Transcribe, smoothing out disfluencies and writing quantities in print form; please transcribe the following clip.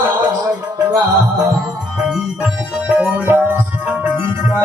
Radhika.